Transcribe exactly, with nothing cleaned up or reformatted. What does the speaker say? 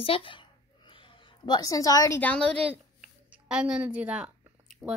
But since I already downloaded, I'm gonna do that.